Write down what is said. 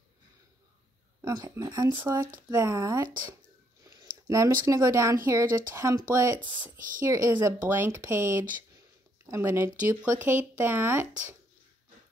Okay, I'm going to unselect that. And I'm just going to go down here to templates. Here is a blank page. I'm going to duplicate that.